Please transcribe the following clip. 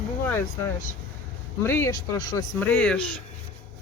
Буває, знаєш, мрієш про щось, мрієш.